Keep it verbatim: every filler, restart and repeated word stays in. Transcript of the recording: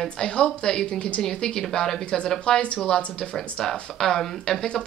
I hope that you can continue thinking about it because it applies to lots of different stuff. Um, and pick up